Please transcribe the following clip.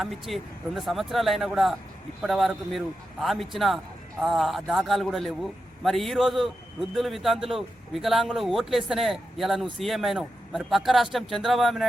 హామీ ఇచ్చి 2 సంవత్సరాలు అయినా కూడా ఇప్పటి వరకు మీరు హామీ ఇచ్చిన దాఖలు కూడా లేవు. మరి ఈరోజు వృద్ధులు, వితాంతులు, వికలాంగులు ఓట్లేస్తేనే ఇలా నువ్వు సీఎం అయినావు. మరి పక్క రాష్ట్రం చంద్రబాబు నాయుడు.